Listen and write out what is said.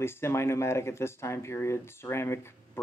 Semi-nomadic at this time period, ceramic.